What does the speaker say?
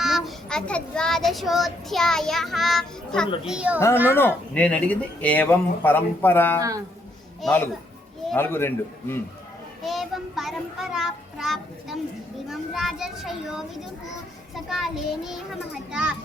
అథ ద్వాదశోऽధ్యాయः భక్తియోగ. నో, నేను అడిగింది ఏవం పరంపర. 4 4 2. ఏవం పరంపరా ప్రాప్తం ఇమం రాజర్షయో విదుః సకాలేనేహ మహతా.